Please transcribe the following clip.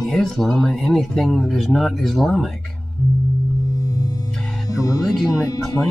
Islam and anything that is not Islamic. A religion that claims